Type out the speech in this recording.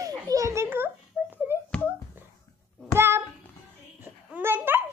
ये देखो, ये देखो। बेटा।